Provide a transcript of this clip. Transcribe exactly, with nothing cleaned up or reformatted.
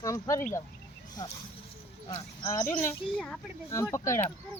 આમ ફરી જાઓ. હા હા, આ રહ્યું ને, આમ પકડ આમ.